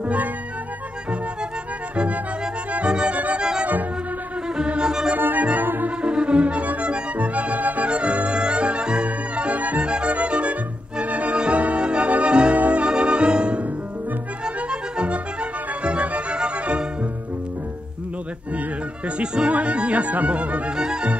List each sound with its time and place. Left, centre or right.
0.0 s music: right
2.0 s music: right
2.9 s music: right
4.5 s music: right
5.1 s organ: right
5.9 s music: right
7.9 s music: right
9.8 s music: right
12.5 s music: right
12.8 s music: right
18.5 s speech: right
20.7 s music: centre